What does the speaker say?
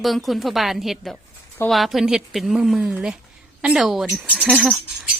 เบิ่งคุณพ่อบ้านเฮ็ดดอก เพราะว่าเพิ่นเฮ็ดเป็นมือๆเลย มันโดน